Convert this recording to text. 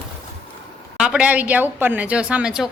આપણે આવી ગયા ઉપર ને જો સામે.